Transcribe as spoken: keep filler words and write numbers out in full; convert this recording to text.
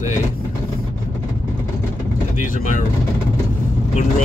Day. And these are my Monroe.